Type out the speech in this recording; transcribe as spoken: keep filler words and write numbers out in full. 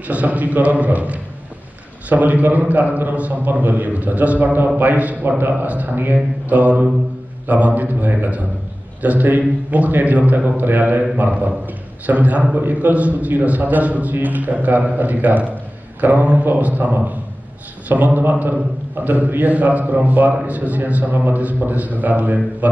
सशक्तिकरण र सबलीकरण कार्यक्रम सम्पन्न गरिएको छ, जसबाट बाइसवटा स्थानीय तहहरू लाभान्वित भएका छन्। जस्तै मुख्य न्यायाधिवक्ताको कार्यालय मार्फत संविधानको एकल सूची र साझा सूचीका कार्य अधिकार कार्यान्वयनको अवस्थामा सम्बन्धमा अन्तर अन्तर्क्रिया कार्यक्रम बार एसोसिएसनसँग मध्य प्रदेश सरकारले।